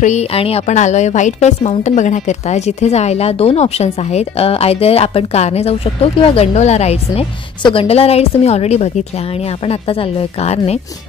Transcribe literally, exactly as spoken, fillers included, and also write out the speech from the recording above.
Three आणि आपण आलो आहे white face mountain बघण्याकरता, जिथे जायला दोन ऑप्शन्स आहेत. आयदर आपण कारने जाऊ शकतो किंवा गंडोला राईड्सने. So gondola rides तुम्ही ऑलरेडी बघितल्या आणि आपण आत्ता चाललो आहे कारने.